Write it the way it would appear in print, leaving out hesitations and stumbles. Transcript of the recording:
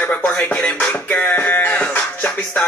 Forehead getting bigger. Oh. Jeffree Star.